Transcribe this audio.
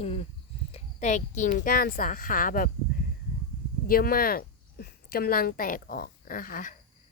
แตกกิ่งก้านสาขาแบบ เยอะมาก กำลังแตกออกนะคะ